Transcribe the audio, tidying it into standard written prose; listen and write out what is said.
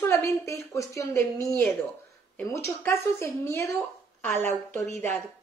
Solamente es cuestión de miedo. En muchos casos es miedo a la autoridad.